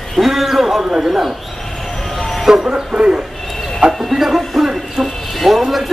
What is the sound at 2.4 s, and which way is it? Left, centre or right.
Speech, right.